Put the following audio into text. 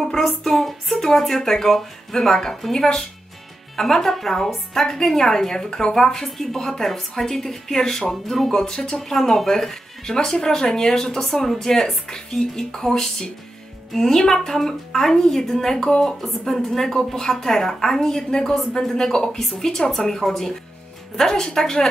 Po prostu sytuacja tego wymaga, ponieważ Amanda Prowse tak genialnie wykreowała wszystkich bohaterów, słuchajcie, tych pierwszo, drugo, trzecioplanowych, że ma się wrażenie, że to są ludzie z krwi i kości. Nie ma tam ani jednego zbędnego bohatera, ani jednego zbędnego opisu. Wiecie, o co mi chodzi? Zdarza się tak, że